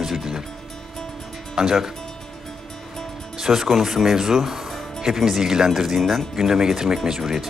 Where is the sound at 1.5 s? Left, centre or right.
Centre.